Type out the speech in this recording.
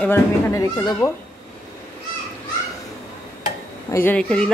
এবার আমি এখানে রেখে দেবো, এই যে রেখে দিলাম।